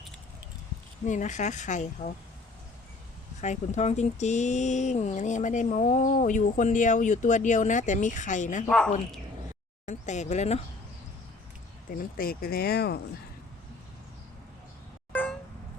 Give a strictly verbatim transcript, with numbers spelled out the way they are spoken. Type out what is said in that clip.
นี่นะคะ ไข่เขา ไข่ขุนทองจริงๆอันนี้ไม่ได้โม้อยู่คนเดียวอยู่ตัวเดียวนะ แต่มีไข่นะทุกคน มันแตกไปแล้วเนาะ แต่มันแตกไปแล้ว